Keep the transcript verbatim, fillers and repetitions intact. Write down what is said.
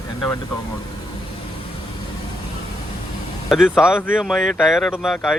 എന്റെ വണ്ടി തുടങ്ങുള്ളൂ. അതിസാഹസികമായി ടയർ ഇടുന്ന കാഴ്ച.